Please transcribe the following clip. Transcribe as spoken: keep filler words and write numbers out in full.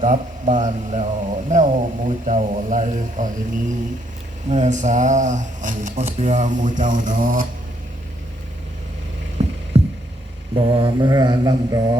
กลับบ้านแล้วแนวหมู่เจ้าไล่ข่อยนี้เมื่อสาไอ้บ่เชื่อหมู่เจ้าดอก บ่เมื่อนำดอก